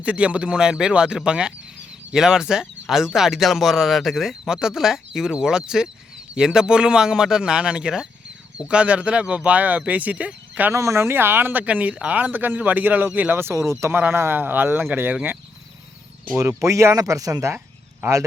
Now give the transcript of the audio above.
1,83,000 பேர் பார்த்துருப்பாங்க இளவரசை. அதுக்கு தான் அடித்தளம் போடுறாட்டுக்குது. மொத்தத்தில் இவர் உழைச்சி எந்த பொருளும் வாங்க மாட்டார்னு நான் நினைக்கிறேன். உட்கார்ந்த இடத்துல இப்போ பேசிட்டு கணவன் பண்ணி ஆனந்த கண்ணீர் வடிக்கிற அளவுக்கு இலவசம் ஒரு உத்தமரான ஆள்லாம் கிடையாதுங்க. ஒரு பொய்யான பர்சன் தான். ஆல்ரெடி.